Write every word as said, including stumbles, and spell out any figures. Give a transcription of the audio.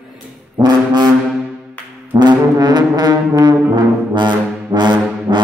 (no speech)